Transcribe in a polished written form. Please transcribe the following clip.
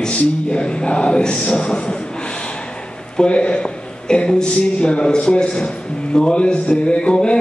Ni nada de eso. Pues es muy simple la respuesta. No les dé de comer.